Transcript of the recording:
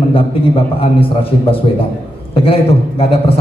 Mendampingi Bapak Anies Rashid Baswedan. Saya kira itu, nggak ada.